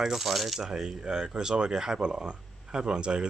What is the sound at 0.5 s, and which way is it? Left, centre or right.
Speech, centre.